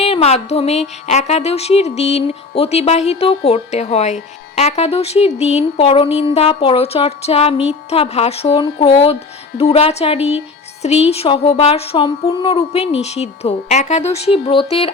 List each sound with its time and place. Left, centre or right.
0.0 s a woman's voice: left